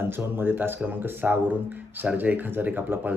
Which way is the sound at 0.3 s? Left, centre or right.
Right.